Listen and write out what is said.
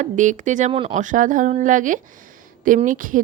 দেখতে যেমন অসাধারণ লাগে, তেমনি খেতে।